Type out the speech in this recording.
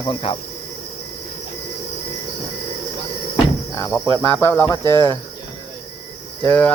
คนขับ พอเปิดมาปุ๊บเราก็เจอ